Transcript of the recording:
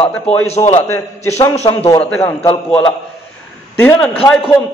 Te pawh Aizawlah te chi hrang hrang dawrah te khan an kal kual a, tihian an khaikhawm.